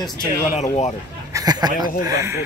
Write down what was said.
Until you run out of water. And that will hold about 40.